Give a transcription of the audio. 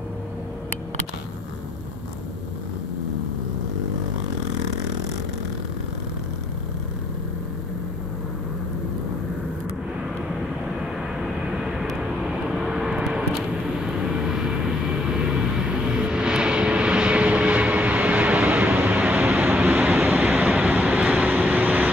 (no speech)